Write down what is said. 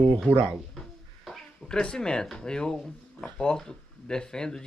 Rural? O crescimento. Eu aporto, defendo.